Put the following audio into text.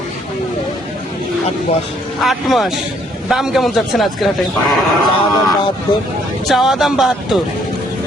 8 মাস। 8 মাস। দাম কেমন চাচ্ছেন আজকের হাটে? 72। চাওয়া দাম 72।